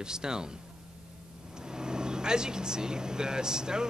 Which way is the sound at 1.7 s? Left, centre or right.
Right.